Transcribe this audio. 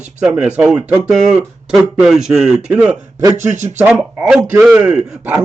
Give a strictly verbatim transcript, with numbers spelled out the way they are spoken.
십삼 일에 서울 특특 특별시 키는 백칠십삼, 오케이. 바로.